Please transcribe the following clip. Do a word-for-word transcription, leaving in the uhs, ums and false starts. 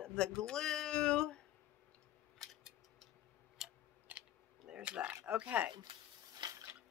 The glue. There's that. Okay.